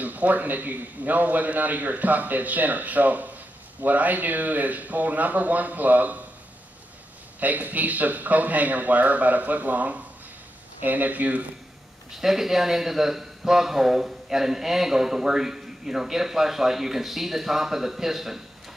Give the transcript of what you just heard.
Important that you know whether or not you're top dead center. So what I do is pull number one plug, take a piece of coat hanger wire about a foot long, and if you stick it down into the plug hole at an angle to where you get a flashlight, you can see the top of the piston.